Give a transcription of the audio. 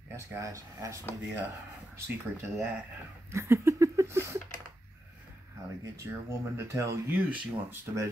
Yes, guys, ask me the secret to that. How to get your woman to tell you she wants to bed.